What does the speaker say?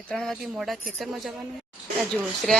3 વાગે મોડા ખેતરમાં જવાનું. આ જો શ્રેયા.